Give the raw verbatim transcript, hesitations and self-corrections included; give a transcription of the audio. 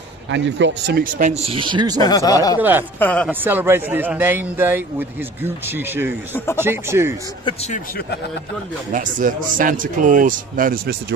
And you've got some expensive shoes on tonight. Look at that. He celebrated his name day with his Gucci shoes. Cheap shoes. Cheap shoes. And that's the Santa Claus known as Mister George.